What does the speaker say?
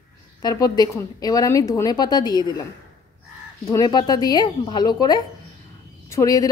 তারপর দেখুন, এবার আমি ধনে পাতা দিয়ে দিলাম। ধনে পাতা দিয়ে ভালো করে ছড়িয়ে দিলাম।